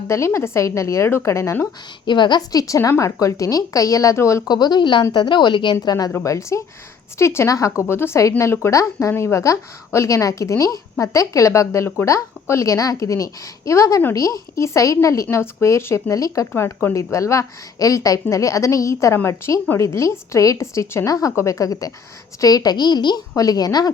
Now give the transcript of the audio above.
ಮತ್ತು ಸೈಡ್ನಲ್ಲಿ ಎರಡೂ ಕಡೆ ನಾನು ಇವಾಗ ಸ್ಟಿಚ್ಚನ್ನು ಮಾಡ್ಕೊಳ್ತೀನಿ. ಕೈಯಲ್ಲಾದರೂ ಹೊಲ್ಕೋಬೋದು, ಇಲ್ಲ ಅಂತಂದರೆ ಹೊಲಿಗೆ ಯಂತ್ರನಾದರೂ ಬಳಸಿ ಸ್ಟಿಚ್ಚನ್ನು ಹಾಕೋಬೋದು. ಸೈಡ್ನಲ್ಲೂ ಕೂಡ ನಾನು ಇವಾಗ ಹೊಲಿಗೆನ ಹಾಕಿದ್ದೀನಿ ಮತ್ತು ಕೆಳಭಾಗದಲ್ಲೂ ಕೂಡ ಹೊಲಿಗೆನ ಹಾಕಿದ್ದೀನಿ. ಇವಾಗ ನೋಡಿ, ಈ ಸೈಡ್ನಲ್ಲಿ ನಾವು ಸ್ಕ್ವೇರ್ ಶೇಪ್ನಲ್ಲಿ ಕಟ್ ಮಾಡ್ಕೊಂಡಿದ್ವಲ್ವ ಎಲ್ ಟೈಪ್ನಲ್ಲಿ, ಅದನ್ನು ಈ ಥರ ಮಡಚಿ ನೋಡಿ, ಇಲ್ಲಿ ಸ್ಟ್ರೇಟ್ ಸ್ಟಿಚ್ಚನ್ನು ಹಾಕೋಬೇಕಾಗುತ್ತೆ. ಸ್ಟ್ರೇಟಾಗಿ ಇಲ್ಲಿ ಹೊಲಿಗೆಯನ್ನು.